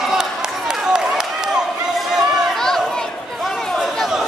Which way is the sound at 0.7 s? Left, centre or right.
Centre.